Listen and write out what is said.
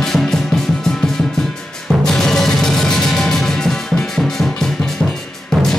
(no speech)